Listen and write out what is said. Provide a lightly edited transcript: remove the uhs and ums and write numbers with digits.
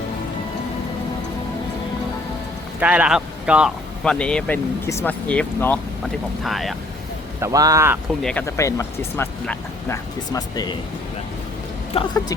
ใกล้แล้วครับ ก็วันนี้เป็น Christmas Eve เนาะวันที่ผมถ่ายอะ่ะ แต่ว่าพรุ่งนี้ก็จะเป็นวันคริสต์มาสละนะ Christmas Day นะ ก็จ